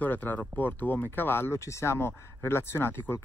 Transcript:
Tra il rapporto uomo e cavallo ci siamo relazionati col